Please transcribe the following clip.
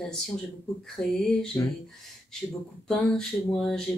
J'ai beaucoup créé, j'ai beaucoup peint chez moi, j'ai